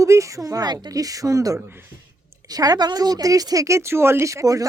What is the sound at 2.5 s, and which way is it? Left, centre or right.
Speech, right.